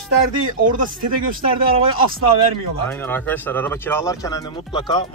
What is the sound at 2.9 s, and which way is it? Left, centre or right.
A man's voice, centre.